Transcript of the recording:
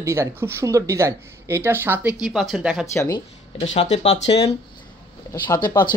Design, খুব সুন্দর design. এটার সাথে কি পাচ্ছেন দেখাচ্ছি আমি। এটার সাথে পাচ্ছেন।